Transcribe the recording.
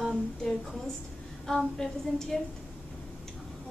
Der Kunst repräsentiert.